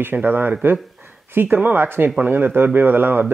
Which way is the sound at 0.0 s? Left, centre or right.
Right.